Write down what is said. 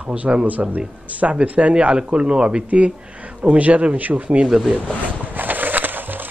حسام نصر الدين. السحب الثاني على كل نوع بتي، وبنجرب نشوف مين بضيع.